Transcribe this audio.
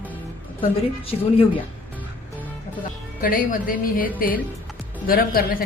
तंदुरी शिजवून घेऊया. कढईमध्ये मी हे तेल गरम करण्यासाठी.